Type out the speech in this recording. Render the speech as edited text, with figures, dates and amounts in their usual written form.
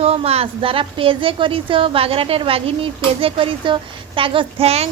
Much. যারা পেজে করিছো, বাগেরহাটের বাঘিনীর পেজে করিছো, তাগো thank.